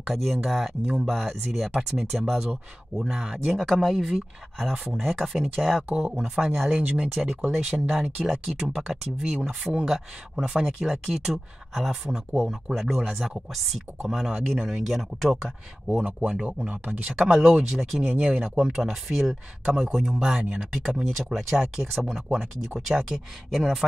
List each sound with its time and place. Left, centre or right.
0.0 s speech: centre
1.7 s speech: centre
2.0 s speech: centre
5.9 s speech: centre
6.8 s speech: right
7.2 s speech: centre
16.0 s speech: right
17.1 s speech: centre
18.1 s speech: right
18.8 s speech: centre